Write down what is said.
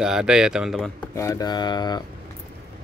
Nggak ada ya teman-teman, nggak ada.